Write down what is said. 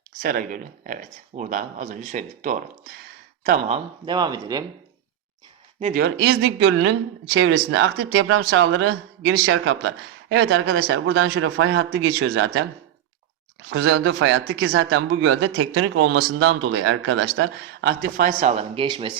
Sera Gölü. Evet. Buradan az önce söyledik. Doğru. Tamam. Devam edelim. Ne diyor? İznik Gölü'nün çevresinde aktif deprem sahaları geniş yer kaplar. Evet arkadaşlar, buradan şöyle fay hattı geçiyor zaten. Kuzeydoğu fay hattı ki zaten bu gölde tektonik olmasından dolayı arkadaşlar aktif fay sahalarının geçmesi.